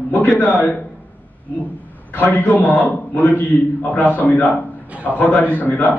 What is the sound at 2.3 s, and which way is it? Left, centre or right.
A man's voice, left.